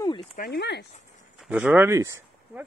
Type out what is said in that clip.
Понимаешь? Дожрались.